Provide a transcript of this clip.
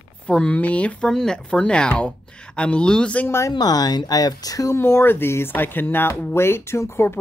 for me for now. I'm losing my mind. I have two more of these. I cannot wait to incorporate.